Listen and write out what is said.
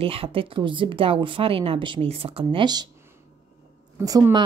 حطيت له الزبدة والفارينه باش ما يلصقناش. ثم.